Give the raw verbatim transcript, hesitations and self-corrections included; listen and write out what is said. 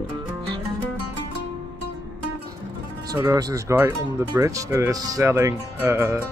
So there's this guy on the bridge that is selling uh,